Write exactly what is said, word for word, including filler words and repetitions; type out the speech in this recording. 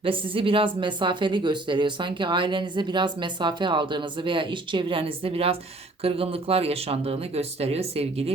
Ve sizi biraz mesafeli gösteriyor. Sanki ailenize biraz mesafe aldığınızı veya iş çevrenizde biraz kırgınlıklar yaşandığını gösteriyor sevgili.